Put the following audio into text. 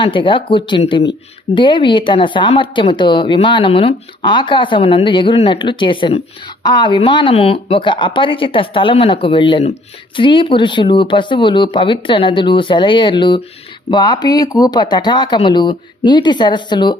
విశ్రాంతిగా కూర్చుంటిమి. దేవి తన సామర్థ్యముతో విమానమును ఆకాశమునందు ఎగురునట్లు చేసెను. ఆ విమానము ఒక అపరిచిత స్థలమునకు వెళ్ళెను. స్త్రీ పురుషులు, పశువులు, పవిత్ర నదులు, సెలయేర్లు, వాపీకూప తటాకములు, నీటి సరస్సులు.